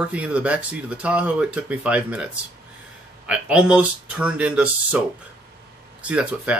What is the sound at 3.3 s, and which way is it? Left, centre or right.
Speech, centre.